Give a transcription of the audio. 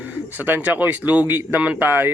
Sa tansya ko is lugi naman tayo.